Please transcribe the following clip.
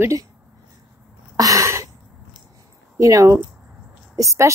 You know, especially.